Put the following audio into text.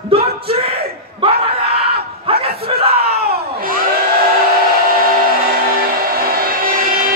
놓지 말아야 하겠습니다.